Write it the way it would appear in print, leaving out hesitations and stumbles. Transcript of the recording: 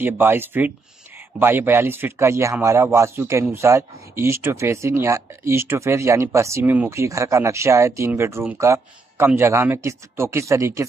ये 22 feet by 42 feet का ये हमारा वास्तु के अनुसार ईस्ट फेसिंग या ईस्ट फेस यानी पश्चिमी मुखी घर का नक्शा है। 3 बेडरूम का कम जगह में किस तरीके।